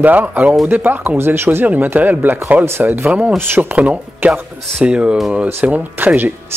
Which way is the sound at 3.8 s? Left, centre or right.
Centre.